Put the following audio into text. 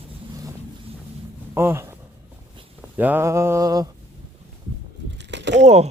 아, 야, 우와.